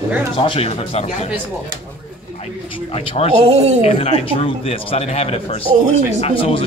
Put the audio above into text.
So I'll show you real quick 'cause I don't care. I charged it, and then I drew this because I didn't have it at first. So it was a